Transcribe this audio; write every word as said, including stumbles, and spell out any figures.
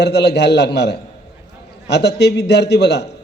विद्यार्थ्याला घ्यायला लागणार आहे. आता ते विद्यार्थी बघा.